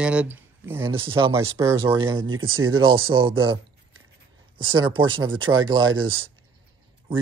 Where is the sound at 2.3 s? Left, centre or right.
Right.